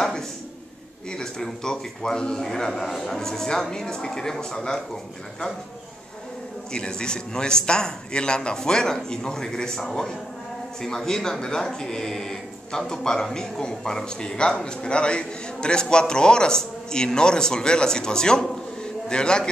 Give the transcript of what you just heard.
Y les preguntó que cuál era la necesidad. Mire, es que queremos hablar con el alcalde. Y les dice, no está, él anda afuera y no regresa hoy. Se imaginan, ¿verdad?, que tanto para mí como para los que llegaron, esperar ahí 3, 4 horas y no resolver la situación. De verdad que